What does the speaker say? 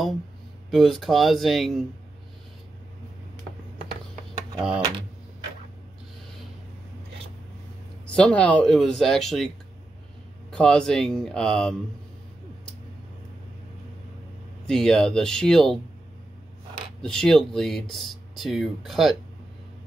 It was causing somehow it was actually causing the shield leads to cut.